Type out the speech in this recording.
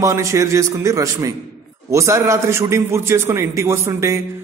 Share చేసుకుంది రష్మి. ఓసారి రాత్రి షూటింగ్ పూర్తి చేసుకుని ఇంటికి వస్తుంటే